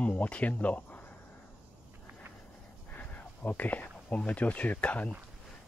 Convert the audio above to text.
摩天楼。OK，我们就去看。